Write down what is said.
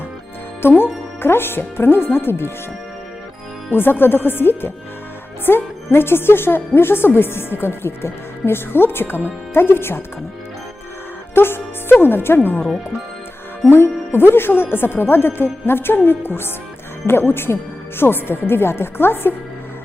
Тому краще про них знати більше. У закладах освіти це найчастіше міжособистісні конфлікти між хлопчиками та дівчатками. Тож з цього навчального року ми вирішили запровадити навчальний курс для учнів 6-9 класів.